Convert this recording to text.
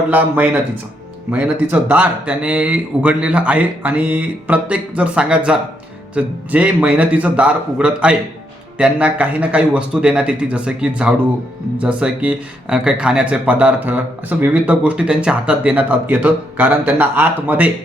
मेहनतीचं दार त्याने उघडलेलं आहे. आणि प्रत्येक जर सांगायचं झालं तर जे मेहनतीचं दार उघडत आहे त्यांना काही ना काही वस्तू देण्यात येते, जसं की झाडू, जसं की काही खाण्याचे पदार्थ, असं विविध गोष्टी त्यांच्या हातात देण्यात येतं, कारण त्यांना आतमध्ये.